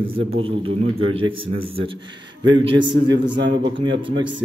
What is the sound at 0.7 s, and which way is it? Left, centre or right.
Speech, right.